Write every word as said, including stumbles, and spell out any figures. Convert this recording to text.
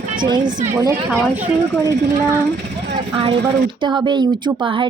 Chess বলে খাওয়া শুরু করে দিলাম। আর এবার উঠতে হবে উঁচু পাহাড়।